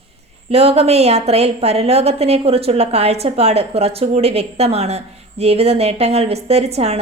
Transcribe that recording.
ലോകമേ യാത്രയിൽ പരലോകത്തിനെക്കുറിച്ചുള്ള കാഴ്ചപ്പാട് കുറച്ചുകൂടി വ്യക്തമാണ്. ജീവിത നേട്ടങ്ങൾ വിസ്തരിച്ചാണ്.